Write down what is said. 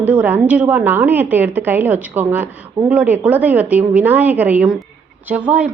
ஒரு 5 ரூபா நாணயத்தை எடுத்து கையில் வச்சுக்கோங்க. உங்களுடைய குலதெய்வத்தையும் விநாயகரையும் செவ்வாய்.